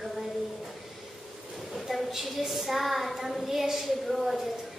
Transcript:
Говорит. И там чудеса, там леший бродит.